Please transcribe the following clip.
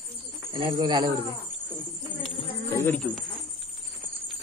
എല്ലാവർക്കും ഒരു അല കൊടുക്കേ. കൈ കടിക്കൂ.